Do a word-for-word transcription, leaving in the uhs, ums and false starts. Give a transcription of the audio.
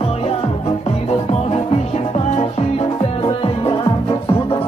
Моя, і не зможу більше бачить тебе я. Смуток.